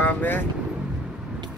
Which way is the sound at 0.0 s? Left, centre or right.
Left.